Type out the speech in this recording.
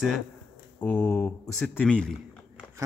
و6 ميلي.